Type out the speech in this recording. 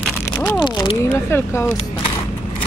Oh, e la fel ca ăsta.